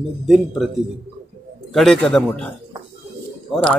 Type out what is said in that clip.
दिन प्रतिदिन कड़े कदम उठाए और।